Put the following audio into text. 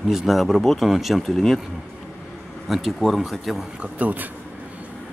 Не знаю, обработан он чем-то или нет. Антикором хотя бы как-то вот.